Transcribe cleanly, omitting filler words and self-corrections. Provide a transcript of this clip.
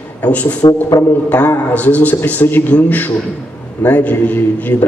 É um sufoco para montar, às vezes você precisa de guincho, né, de